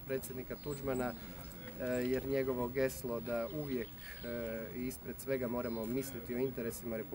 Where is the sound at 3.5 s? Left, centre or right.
Left.